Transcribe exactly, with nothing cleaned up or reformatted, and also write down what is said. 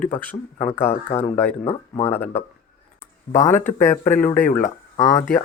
ഭൂരിപക്ഷം കണക്കാക്കാനുണ്ടായിരുന്ന മാനദണ്ഡം. ബാലറ്റ് പേപ്പറിലൂടെയുള്ള ആദ്യ.